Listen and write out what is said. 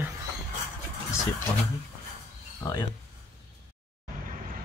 Ki sep wan hi. Oh, ya.